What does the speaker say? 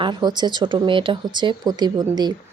আর হচ্ছে ছোট মেয়েটা হচ্ছে প্রতিবন্ধী।